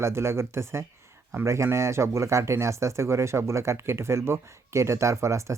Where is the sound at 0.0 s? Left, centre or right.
Right.